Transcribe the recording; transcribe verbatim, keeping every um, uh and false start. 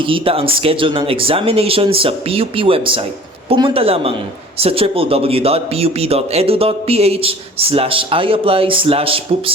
Makikita ang schedule ng examination sa P U P website. Pumunta lamang sa w w w dot p u p dot edu dot p h slash i apply slash pupso.